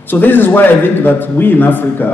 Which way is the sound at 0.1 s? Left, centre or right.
Left.